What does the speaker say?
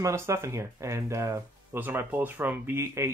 Amount of stuff in here, and those are my pulls from BAEP.